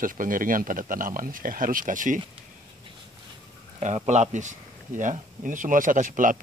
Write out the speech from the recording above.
Proses pengeringan pada tanaman, saya harus kasih pelapis ya. Ini semua saya kasih pelapis.